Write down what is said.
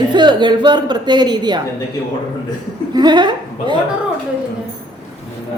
ഗൾഫുകാർക്ക് പ്രത്യേക രീതിയാ. എന്തൊക്കെ ഓർഡർ ഉണ്ട്. ഓർഡറും ഉണ്ട് ഇതിന്.